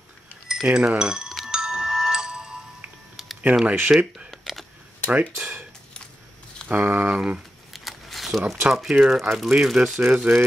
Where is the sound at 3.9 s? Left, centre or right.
Centre.